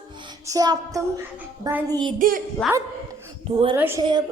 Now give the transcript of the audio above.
Şey yaptım. Ben yedi lan. Duvara şey yap.